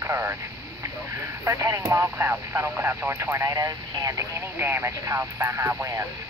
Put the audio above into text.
Occurs. Rotating wall clouds, funnel clouds, or tornadoes, and any damage caused by high winds.